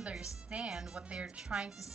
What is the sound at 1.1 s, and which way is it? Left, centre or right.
Speech, right.